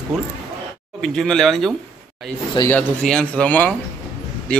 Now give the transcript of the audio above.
School પિંચુમાં લેવાની જઉં. સૈગા તો સિયાંશ રમા.